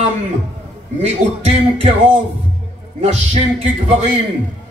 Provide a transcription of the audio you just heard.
מיעוטים כרוב, נשים כגברים.